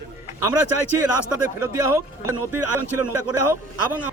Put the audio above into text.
আমরা চাইছি রাস্তাতে ফেরত দেওয়া হোক, নদীর আয়ন ছিল নদী করে হোক এবং।